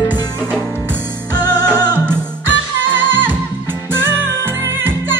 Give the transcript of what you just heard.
Oh, I have rooted.